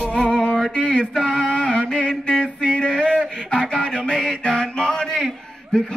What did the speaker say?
For this time in this city, I gotta make that money. Because